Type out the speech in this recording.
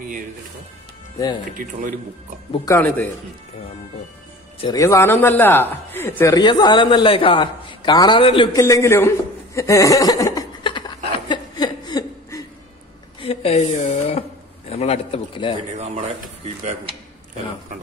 കിട്ടിയിട്ടുള്ള ഒരു ബുക്കാണിത്. ചെറിയ സാധനമൊന്നല്ല, ചെറിയ സാധനമൊന്നല്ല, കാണാൻ ലുക്കില്ലെങ്കിലും. അയ്യോ, നമ്മളടുത്ത ബുക്കില്ലേ? നമ്മുടെ ഫീഡ്ബാക്കും.